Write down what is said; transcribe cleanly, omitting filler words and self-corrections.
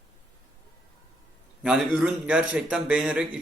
Yani ürün gerçekten beğenerek.